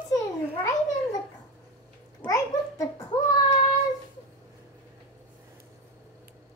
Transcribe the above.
Right with the claws.